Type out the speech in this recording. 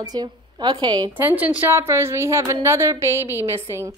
Okay, attention shoppers, we have another baby missing.